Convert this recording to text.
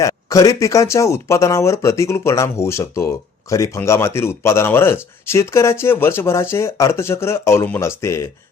खरीप पिकांच्या उत्पादनावर प्रतिकूल परिणाम होऊ शकतो. खरीप हंगामातील उत्पादनावरच शेतकऱ्याचे वर्षभराचे अर्थचक्र अवलंबून असते.